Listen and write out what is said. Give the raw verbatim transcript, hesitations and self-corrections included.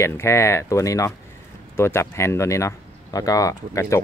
ลี่ยนแค่ตัวนี้เนาะ ตัวจับแฮนด์ตัวนี้เนาะแล้วก็กระจก